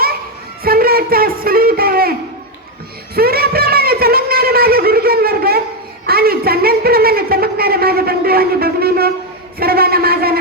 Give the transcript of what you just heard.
सम्राटचा salute आहे. सूर्याप्रमाणे चमकणारे माझे गुरुजन वर्ग आणि चांदण्यांप्रमाणे चमकणारे माझे बंधू आणि भगिनीनो, सर्वांना माझा.